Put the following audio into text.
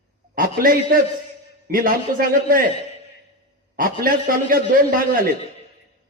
आपल्या इथंच, मी लांबच सांगत नाही, आपल्याच तालुक्यात दोन भाग झालेत.